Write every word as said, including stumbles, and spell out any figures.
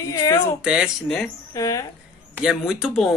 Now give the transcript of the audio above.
A gente fez um teste, né? É. E é muito bom.